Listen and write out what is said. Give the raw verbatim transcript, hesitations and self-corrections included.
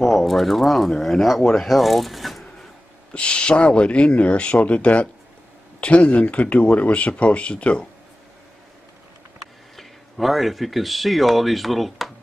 Ball right around there, and that would have held solid in there so that that tendon could do what it was supposed to do. All right, if you can see all these little